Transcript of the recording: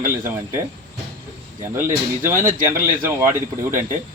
Journalism అంటే journalism, నిజమైన journalism వాడేది ఇప్పుడు ఎవడంటే.